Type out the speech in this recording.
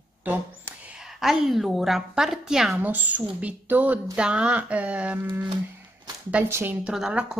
Allora, partiamo subito dal centro, dalla